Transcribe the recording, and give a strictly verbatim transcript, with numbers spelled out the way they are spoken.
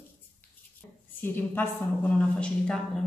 Si rimpastano con una facilità veramente.